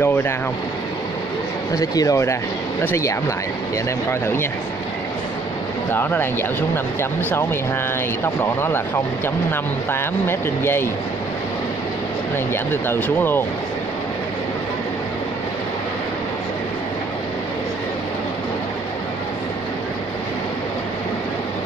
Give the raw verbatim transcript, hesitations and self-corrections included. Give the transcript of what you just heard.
Đôi ra không? Nó sẽ chia đôi ra, nó sẽ giảm lại. Thì anh em coi thử nha. Đó, nó đang giảm xuống năm chấm sáu mươi hai, tốc độ nó là không chấm năm tám mét trên giây. Nó đang giảm từ từ xuống luôn.